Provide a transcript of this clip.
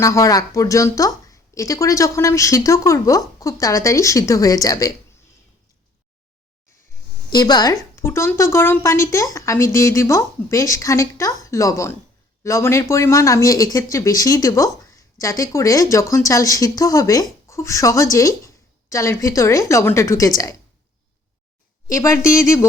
হওয়ার আগ পর্যন্ত। এতে করে যখন আমি সিদ্ধ করব খুব তাড়াতাড়ি সিদ্ধ হয়ে যাবে। এবার ফুটন্ত গরম পানিতে আমি দিয়ে দিব বেশ খানিকটা লবণ। লবণের পরিমাণ আমি এক্ষেত্রে বেশিই দেব, যাতে করে যখন চাল সিদ্ধ হবে খুব সহজেই চালের ভেতরে লবণটা ঢুকে যায়। এবার দিয়ে দিব।